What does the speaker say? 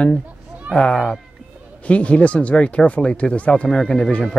He listens very carefully to the South American Division.